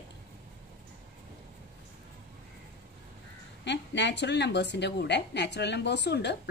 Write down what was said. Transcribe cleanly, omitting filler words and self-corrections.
Natural നമ്പേഴ്സിന്റെ കൂടെ natural നമ്പേഴ്സും ഉണ്ട്.